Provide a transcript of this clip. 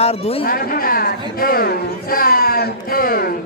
4-2।